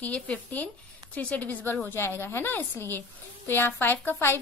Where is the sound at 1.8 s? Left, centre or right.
Left.